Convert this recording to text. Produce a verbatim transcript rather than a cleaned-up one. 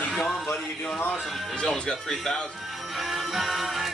Keep going, buddy. You're doing awesome. He's almost got three thousand.